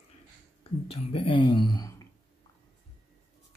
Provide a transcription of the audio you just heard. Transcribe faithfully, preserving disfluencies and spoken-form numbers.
Kencang beeng.